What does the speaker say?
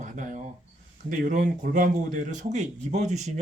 많아요. 근데 이런 골반 보호대를 속에 입어주시면.